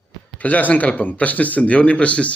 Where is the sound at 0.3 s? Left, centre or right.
Left.